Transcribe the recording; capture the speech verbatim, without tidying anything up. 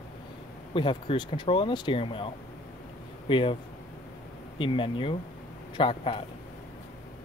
We have cruise control on the steering wheel. We have the menu trackpad.